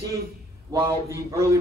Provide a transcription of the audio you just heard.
While the earlier